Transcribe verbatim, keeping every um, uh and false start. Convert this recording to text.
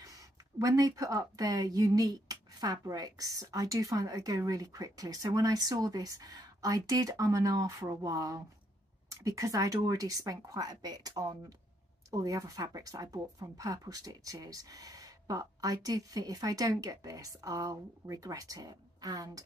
When they put up their unique fabrics, I do find that they go really quickly. So when I saw this, I did um and ah for a while because I'd already spent quite a bit on all the other fabrics that I bought from Purple Stitches. But I did think if I don't get this, I'll regret it. And